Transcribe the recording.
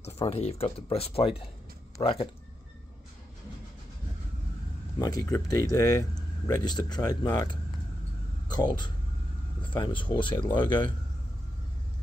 The front here you've got the breastplate bracket, Monkey Grip D there, registered trademark, Colt, the famous horsehead logo.